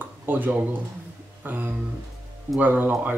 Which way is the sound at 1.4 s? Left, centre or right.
Right.